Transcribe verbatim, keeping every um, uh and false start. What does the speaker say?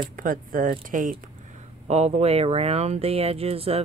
I've put the tape all the way around the edges of